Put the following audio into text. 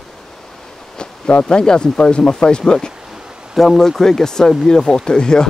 So I think I got some photos on my Facebook. Dumblow Creek is so beautiful through here.